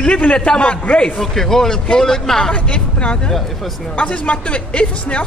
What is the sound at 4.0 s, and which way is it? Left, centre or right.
A woman's voice, left.